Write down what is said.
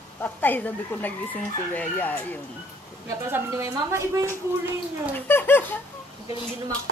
Patay, sabi ko nagising si Weya. Yun. Kaya pala sabi niya, "Mama, iba yung kulay niya." Magaling din.